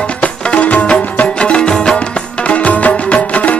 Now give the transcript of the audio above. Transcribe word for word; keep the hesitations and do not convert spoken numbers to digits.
(no speech)